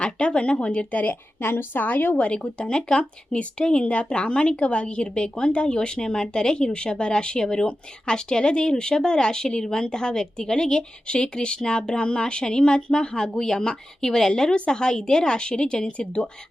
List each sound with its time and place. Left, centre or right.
0.0 s speech: left
1.4 s a woman's voice: left
2.1 s speech: left